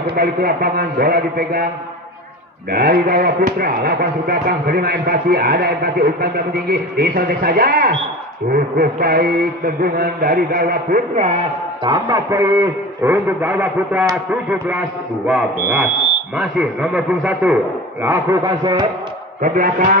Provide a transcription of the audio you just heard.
Kembali ke lapangan, bola dipegang dari Dawa Putra, lakukan ke belakang, terima empati, ada empati, umpan belakang tinggi, disontek saja. Cukup baik bendungan dari Dawa Putra, tambah poin untuk Dawa Putra 17-12. Masih nomor 1, lakukan serve ke belakang.